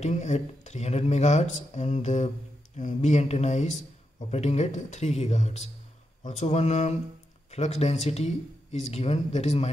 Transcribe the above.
At 300 MHz and the B antenna is operating at 3 GHz. Also one flux density is given, that is.